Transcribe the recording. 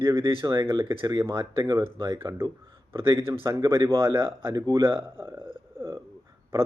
വിദേശ നയങ്ങളിലൊക്കെ ചെറിയ മാറ്റങ്ങൾ വരുത്തുന്നതായി കണ്ടു. പ്രത്യേകിച്ചും സംഘപരിവാര അനുകൂല.